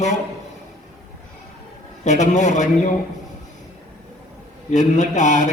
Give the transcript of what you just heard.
കിടന്നുറങ്ങിയോ എന്നൊക്കെ.